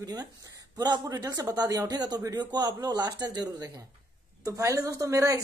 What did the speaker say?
Video में पूरा आपको डिटेल से बता दिया हूँ, ठीक है। तो वीडियो को आप लोग लास्ट तक जरूर देखें। तो फाइनली दोस्तों मेरा।